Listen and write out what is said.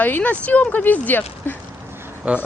И на съемках везде.